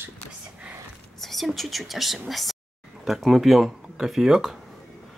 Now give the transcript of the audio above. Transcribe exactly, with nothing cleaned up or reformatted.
Ошиблась. Совсем чуть-чуть ошиблась. Так, мы пьем кофеек.